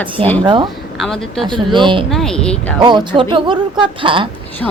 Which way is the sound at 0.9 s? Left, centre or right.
Centre.